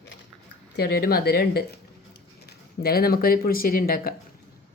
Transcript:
ചെറിയൊരു മധുരമുണ്ട്. എന്തായാലും നമുക്കൊരു പുളിശ്ശേരി ഉണ്ടാക്കാം.